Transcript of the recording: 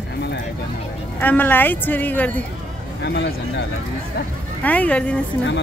आमालाई हाई छोरी गरिदिए। आमालाई झन्डा हल्लाइदिनुहोस् त। हाई गरिदिनुहोस् न।